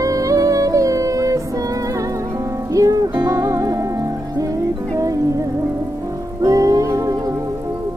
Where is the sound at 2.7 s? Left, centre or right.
Right.